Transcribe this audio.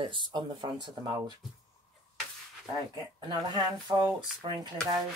That's on the front of the mould. So get another handful, sprinkle it